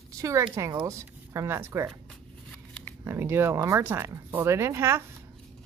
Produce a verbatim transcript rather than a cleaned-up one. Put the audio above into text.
two rectangles from that square. Let me do it one more time. Fold it in half.